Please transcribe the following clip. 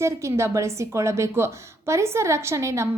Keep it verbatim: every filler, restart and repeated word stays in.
ಎಚ್ಚರಿಕೆಯಿಂದ ಬಳಸಿಕೊಳ್ಳಬೇಕು. ಪರಿಸರ ರಕ್ಷಣೆ ನಮ್ಮ.